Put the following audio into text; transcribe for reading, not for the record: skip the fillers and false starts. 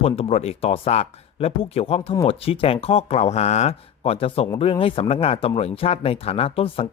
พลตำรวจเอกต่อศักดิ์และผู้เกี่ยวข้องทั้งหมดชี้แจงข้อกล่าวหา ก่อนจะส่งเรื่องให้สำนักงานตำรวจแห่งชาติในฐานะต้นสัง